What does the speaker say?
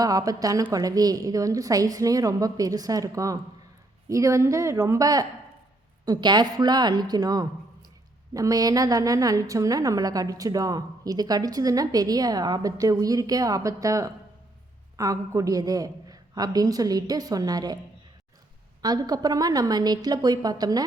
ஆபத்தான குளவி. இது வந்து சைஸ்லேயும் ரொம்ப பெருசாக இருக்கும். இது வந்து ரொம்ப கேர்ஃபுல்லாக அழிக்கணும். நம்ம ஏன்னா தானேன்னு அழிச்சோம்னா நம்மளை கடிச்சிடும். இது கடிச்சதுன்னா பெரிய ஆபத்து, உயிருக்கே ஆபத்தாக ஆகக்கூடியது அப்படின்னு சொல்லிட்டு சொன்னார். அதுக்கப்புறமா நம்ம நெட்டில் போய் பார்த்தோம்னா.